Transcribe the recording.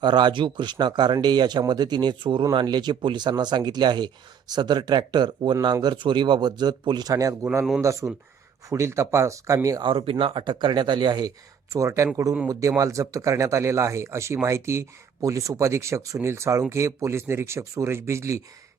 राजू कृष्णा कारंडे याच्या मदतीने चोरून आणल्याचे पोलिसांना सांगितले आहे. सदर ट्रॅक्टर व नांगर चोरीबाबत जत पोलीस ठाण्यात गुन्हा नोंद असून पुढील तपास कामी आरोपींना अटक करण्यात आली आहे. चोरट्यांकडून मुद्देमाल जप्त करण्यात आलेला आहे, अशी माहिती पोलीस उपाधीक्षक सुनील साळुंखे, पोलीस निरीक्षक सूरज बिजली.